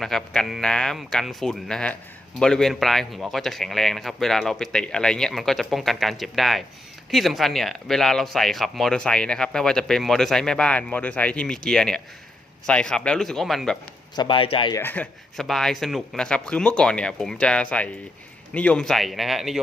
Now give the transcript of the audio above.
นะครับกันน้ำกันฝุ่นนะฮะบริเวณปลายหัวก็จะแข็งแรงนะครับ เวลาเราไปเตะอะไรเงี้ยมันก็จะป้องกันการเจ็บได้ ที่สำคัญเนี่ยเวลาเราใส่ขับมอเตอร์ไซค์นะครับไม่ว่าจะเป็นมอเตอร์ไซค์แม่บ้านมอเตอร์ไซค์ที่มีเกียร์เนี่ย ใส่ขับแล้วรู้สึกว่ามันแบบสบายใจอะ สบายสนุกนะครับ คือเมื่อก่อนเนี่ยผมจะใส่ นิยมใส่นะฮะนิยม